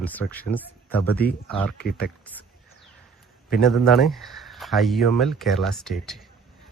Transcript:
Constructions, Tapati architects. പിന്നെ അതെന്താണ്? IUML Kerala state.